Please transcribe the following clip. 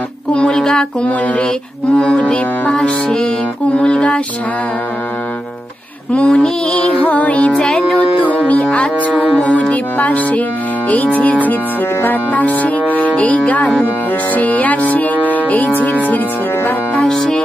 কোমল গা কোমল রে মোরে পাশে কোমল গা সা। মনে হয় যেন তুমি আছো মোরে পাশে, এই ঝিরঝির ঝির বাতাসে এই গান ভেসে আসে, এই ঝিরঝির ঝির বাতাসে।